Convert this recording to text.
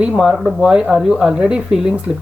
Marked boy, are you already feeling sleepy?